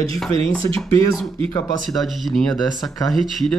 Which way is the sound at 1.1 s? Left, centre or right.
Centre.